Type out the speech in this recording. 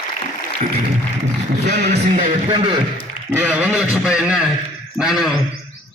ಸ್ವಮನಸ್ಸಿಂದ ಒಪ್ಕೊಂಡು 1 ಲಕ್ಷ ರೂಪಾಯಿಯನ್ನ ನಾನು.